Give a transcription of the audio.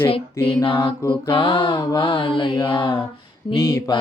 శక్తి నాకు కావాలయా, నీ.